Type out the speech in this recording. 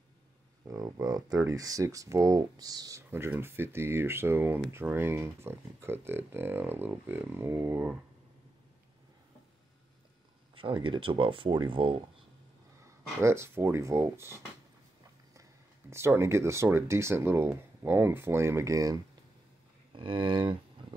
So about 36 volts, 150 or so on the drain. If I can cut that down a little bit more. I'm trying to get it to about 40 volts. So that's 40 volts. It's starting to get this sort of decent little long flame again. And I go